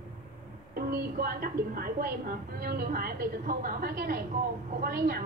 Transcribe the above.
Em nghi cô ăn cắp điện thoại của em hả? Nhưng điện thoại em bị tịch thu mà không phải cái này cô có lấy nhầm.